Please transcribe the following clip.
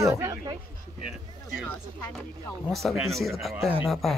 What's that we can see at the back there, that back?